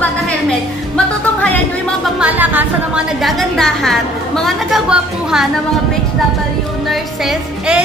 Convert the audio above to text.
Bata Helmet, matutunghayan nyo yung mga pangmalakasan ng mga nagagandahan, mga nagagwapuhan ng mga PHW nurses.